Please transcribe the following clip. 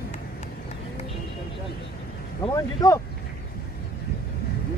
Come on, Jitu.